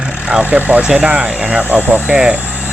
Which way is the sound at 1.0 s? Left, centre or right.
Right.